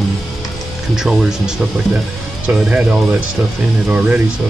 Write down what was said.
controllers and stuff like that. So it had all that stuff in it already, so.